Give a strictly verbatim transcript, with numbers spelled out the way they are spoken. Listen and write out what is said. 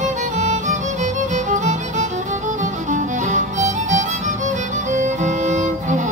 (no speech)